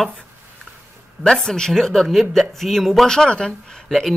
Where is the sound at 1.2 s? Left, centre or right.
Centre.